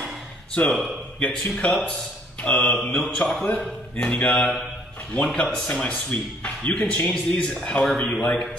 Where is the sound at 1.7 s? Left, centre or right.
Centre.